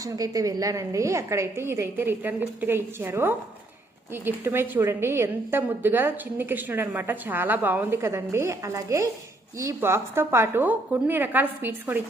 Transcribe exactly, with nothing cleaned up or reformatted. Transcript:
అయితే వెళ్ళానండి. అక్కడైతే ఇదైతే రిటర్న్ గిఫ్ట్గా ఇచ్చారు. ఈ గిఫ్ట్ మీద చూడండి, ఎంత ముద్దుగా చిన్ని కృష్ణుడు అనమాట. చాలా బాగుంది కదండి. అలాగే ఈ బాక్స్తో పాటు కొన్ని రకాల స్వీట్స్ కూడా.